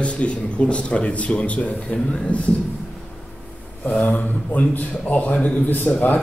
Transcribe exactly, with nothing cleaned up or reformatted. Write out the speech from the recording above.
Westlichen Kunsttradition zu erkennen ist und auch eine gewisse